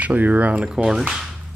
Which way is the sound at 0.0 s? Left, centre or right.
Right.